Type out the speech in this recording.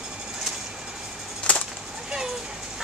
Okay.